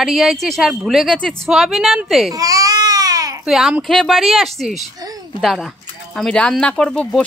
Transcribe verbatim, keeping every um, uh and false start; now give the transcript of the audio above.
বাড়ি আইছিস আর ভুলে গেছিস সোয়াবিন আনতে? তুই আম খেয়ে বাড়ি আসছিস? দাঁড়া, আমি রান্না করব।